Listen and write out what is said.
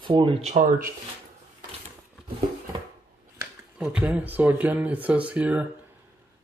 Fully charged. Okay, so again, it says here